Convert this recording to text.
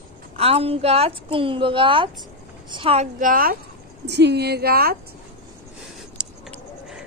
আম গাছ, কুমড়ো গাছ, শাক গাছ, ঝিঙে গাছ।